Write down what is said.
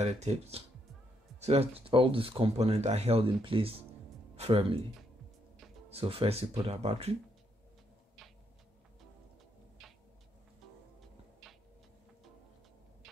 Tapes so that all these components are held in place firmly. So first you put our battery.